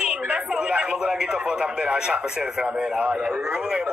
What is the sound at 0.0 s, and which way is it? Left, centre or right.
Speech, right.